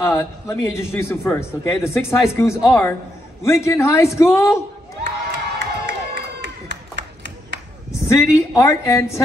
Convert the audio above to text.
Let me introduce them first, okay? The six high schools are Lincoln High School, City Art and